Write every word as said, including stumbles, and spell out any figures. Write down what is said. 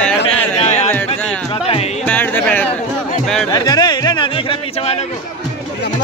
बैठ जा बैठ जा बैठ जा रे, ना दिख रहा पीछे वालों को।